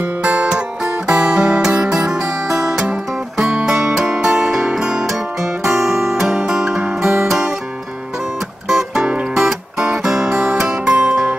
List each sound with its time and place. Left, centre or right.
0.2 s music: right
2.0 s music: centre
8.6 s music: centre
10.3 s music: right